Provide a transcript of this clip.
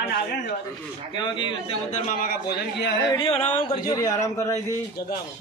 क्योंकि उसने उधर मामा का भोजन किया है, इसीलिए आराम कर रही थी।